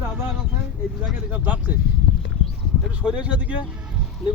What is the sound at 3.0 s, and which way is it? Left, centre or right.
Speech, centre.